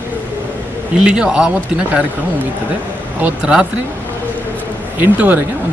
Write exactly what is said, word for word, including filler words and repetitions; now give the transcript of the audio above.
ಇಲ್ಲಿಗೆ ಆವತ್ತಿನ ಕಾರ್ಯಕ್ರಮ ಮುಗೀತದೆ. ಅವತ್ತು ರಾತ್ರಿ ಎಂಟುವರೆಗೆ ಒಂದು.